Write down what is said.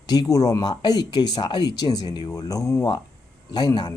ဒီကိုယ်တော်မှာအဲ့ဒီကိစ္စအဲ့ဒီကျင့်စဉ်တွေကိုလုံးဝလိုက်နာ။